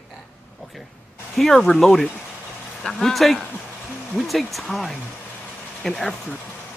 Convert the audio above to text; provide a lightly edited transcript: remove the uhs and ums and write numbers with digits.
Okay. Here at Reloaded, we take time and effort.